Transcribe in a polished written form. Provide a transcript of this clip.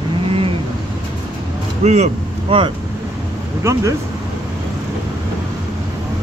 Really good. All right, we've done this.